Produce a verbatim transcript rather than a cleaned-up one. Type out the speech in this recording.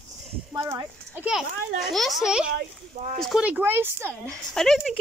My right. Okay. My left, this here is called a gravestone. I don't think.